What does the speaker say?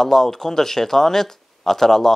Allahut kundër shejtanit, atëherë Allahu.